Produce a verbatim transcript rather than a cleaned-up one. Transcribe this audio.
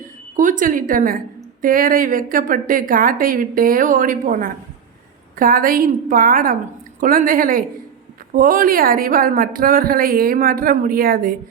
கூச்சலிட்டன. தேரை வெட்கப்பட்டு காட்டை விட்டே ஓடிப்போனான். கதையின் பாடம்: குழந்தைகளே, போலி அறிவால் மற்றவர்களை ஏமாற்ற முடியாது.